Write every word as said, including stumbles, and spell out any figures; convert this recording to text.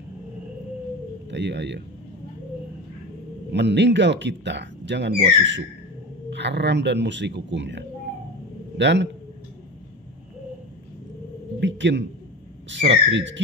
Ayo, ayo. Meninggal kita jangan bawa susuk. Haram dan musyrik hukumnya. Dan bikin seret rezeki.